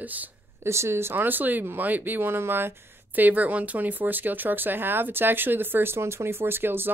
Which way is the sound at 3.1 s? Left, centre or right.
Right.